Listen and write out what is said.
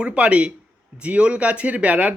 পাড়ে জিওল গাছের বেড়ার।